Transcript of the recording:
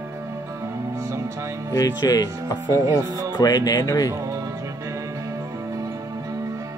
AJ, a photo of Gwen anyway.